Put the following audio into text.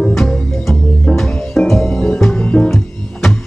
(no speech)